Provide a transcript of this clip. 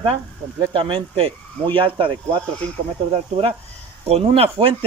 Completamente muy alta, de 4 o 5 metros de altura, con una fuente.